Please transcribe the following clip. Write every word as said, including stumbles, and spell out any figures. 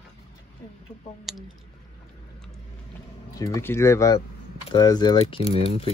É muito bom, mano. Tive que levar, trazer ela aqui mesmo, porque